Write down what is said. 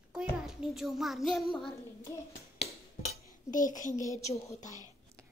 कोई बात नहीं, जो मारने मार लेंगे, देखेंगे जो होता है।